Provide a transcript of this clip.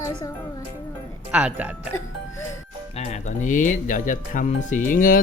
เอาโซ่ออกมาให้หน่อย อาจ้ะจ้ะ ตอนนี้เดี๋ยวจะทำสีเงิน